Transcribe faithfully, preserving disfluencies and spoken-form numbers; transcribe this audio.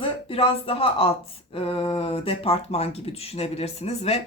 Biraz daha alt e, departman gibi düşünebilirsiniz ve